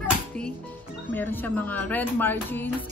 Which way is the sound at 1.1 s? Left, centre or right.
Centre.